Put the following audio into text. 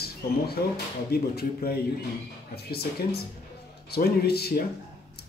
For more help. I'll be able to reply you in a few seconds. So when you reach here,